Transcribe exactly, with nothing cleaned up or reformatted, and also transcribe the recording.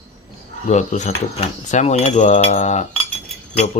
dua puluh satu kan. Saya maunya dua, dua puluh.